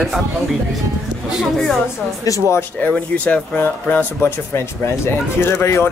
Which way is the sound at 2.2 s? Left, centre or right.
Left.